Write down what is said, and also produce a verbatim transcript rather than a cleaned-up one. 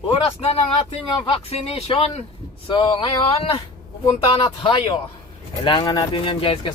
Oras na ng ating vaccination. So ngayon, pupunta na tayo. Kailangan natin yan guys.